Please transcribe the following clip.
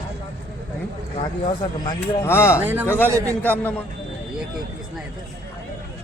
रागी व्यवसाय मागे. हा, कसं झाले बिनकाम ना मग. 1.21 नाही तर.